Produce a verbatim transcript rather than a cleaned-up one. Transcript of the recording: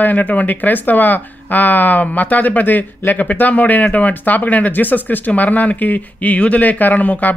అయినటువంటి క్రైస్తవ ఆ, మతాధిపతి లేక పితామహుడైనటువంటి స్థాపకుడైన జీసస్ క్రీస్తు మరణానికి ఈ యూదులే కారణము. కాబట్టి.